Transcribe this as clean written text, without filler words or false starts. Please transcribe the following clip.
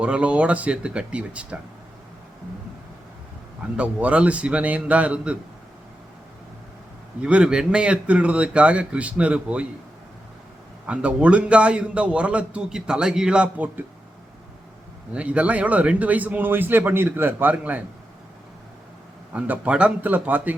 உரலோட சேர்த்து கட்டி வச்சுட்டாங்க. அந்த உரல் சிவனேன்னு தான் இருந்தது. இவர் வெண்ணையை திருடுறதுக்காக கிருஷ்ணர் போய் அந்த ஒழுங்கா இருந்த உரலை தூக்கி தலைகீழா போட்டு, இதெல்லாம் எவ்வளவு 2 வயசு 3 வயசுலேயே பண்ணி இருக்கிறார் பாருங்களேன். அந்த படத்துல பாத்தீங்க.